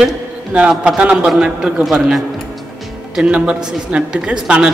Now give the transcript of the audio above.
இந்த 10ஆம் நம்பர் நட்டு இருக்குது பாருங்கள், 10 நம்பர் சைஸ் நட்டுக்கு ஸ்பேனர்.